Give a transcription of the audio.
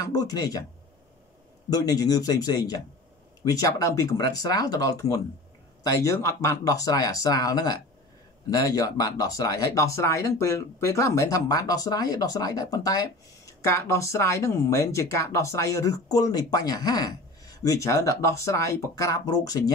ដូចគ្នាអញ្ចឹង ដូចនឹងជំងឺផ្សេងផ្សេងអញ្ចឹង វាចាប់ផ្ដើមពីកម្រិតស្រាលទៅដល់ធ្ងន់ តែយើងអត់បានដោះស្រាយអាស្រាលហ្នឹងណា យើងអត់បានដោះស្រាយ។ ហើយដោះស្រាយហ្នឹង ពេលខ្លះមិនមែនថាមិនបានដោះស្រាយទេ ដោះស្រាយដែរ ប៉ុន្តែការដោះស្រាយហ្នឹងមិនមែនជាការដោះស្រាយឫសគល់នៃបញ្ហា វាច្រើនតែដោះស្រាយប្រក្រាបរោគសញ្ញា។